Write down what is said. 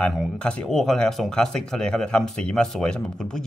ของคาซิโอเขาเลยครับทรงคลาสสิกเขาเลยครับจะทำสีมาสวยสำหรับคุณผู้หญิง